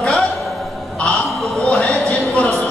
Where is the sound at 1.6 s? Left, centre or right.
Left.